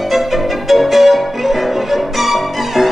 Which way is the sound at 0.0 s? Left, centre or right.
Centre.